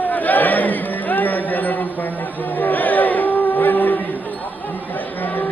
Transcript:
వారు స్వయంగా జలరూపాన్ని పొందారు. శ్రీకృష్ణానది.